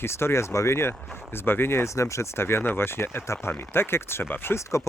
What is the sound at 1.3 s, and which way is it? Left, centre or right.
Speech, left.